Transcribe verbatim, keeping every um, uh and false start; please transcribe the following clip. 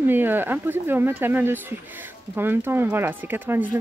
Mais euh, impossible de remettre la main dessus. Donc en même temps, voilà, c'est quatre-vingt-dix-neuf.